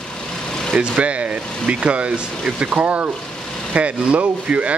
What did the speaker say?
is bad, because if the car had low fuel,